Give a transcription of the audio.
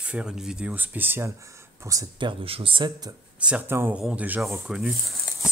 Faire une vidéo spéciale pour cette paire de chaussettes. Certains auront déjà reconnu.